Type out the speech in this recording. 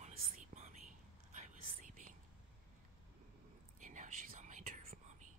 Want to sleep, Mommy? I was sleeping. And now she's on my turf, Mommy.